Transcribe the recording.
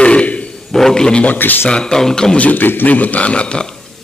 बहुत लंबा किस्सा आता उनका, मुझे तो इतना ही बताना था।